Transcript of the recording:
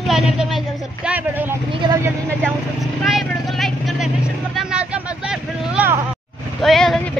Subscribe नहीं किया जल्दी मैं जाऊँ सब्सक्राइब लाइक कर दे, फिर शुरू करते हैं आज का मज़ेदार व्लॉग। तो ये।